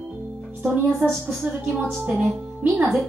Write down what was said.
人に優しくする気持ちってね、みんな絶